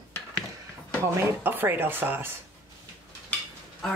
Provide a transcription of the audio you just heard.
Homemade Alfredo sauce. All